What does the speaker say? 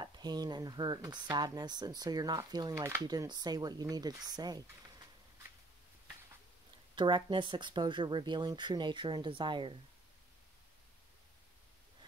Pain and hurt and sadness, and so you're not feeling like you didn't say what you needed to say. Directness, exposure, revealing true nature and desire.